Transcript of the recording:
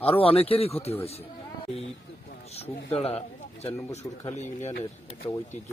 আরও অনেকেরই ক্ষতি হয়েছে। এই সুখদাড়া 4 নম্বর সুরখালী ইউনিয়নের একটা ঐতিহ্য।